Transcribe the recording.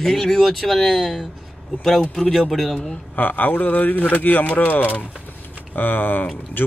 Heel view ଅଛି, ମାନେ ପୁରା ଉପରକୁ ଯିବାକୁ ପଡ଼ିବ ତମକୁ। ହଁ, ଆଉ ଗୋଟେ କଥା ହେଉଛି କି ସେଟା କି ଆମର ଯେଉଁ।